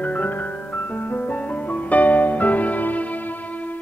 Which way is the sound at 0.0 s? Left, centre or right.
Left.